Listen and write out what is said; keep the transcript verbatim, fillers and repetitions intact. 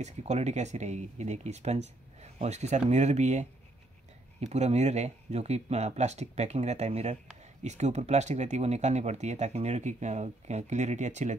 इसकी क्वालिटी कैसी रहेगी। ये देखिए स्पंज, और इसके साथ मिरर भी है। ये पूरा मिरर है जो कि प्लास्टिक पैकिंग रहता है मिरर। इसके ऊपर प्लास्टिक रहती है, वो निकालनी पड़ती है ताकि मिरर की क्लियरिटी अच्छी लगे।